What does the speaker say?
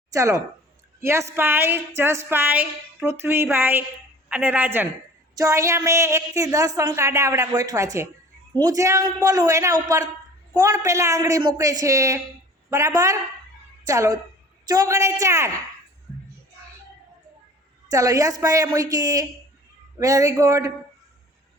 ચલો, યશભાઈ, જસભાઈ, પૃથ્વીભાઈ અને રાજન. જો અહીંયા મેં 1થી 10 અંક આડાઅવળા ગોઠવા છે. હું જે અંક બોલું એના ઉપર કોણ પહેલાં આંગળી મૂકે છે, બરાબર? ચાલો, ચોગડે 4. ચાલો, યશભાઈએ મૂકી. Very good.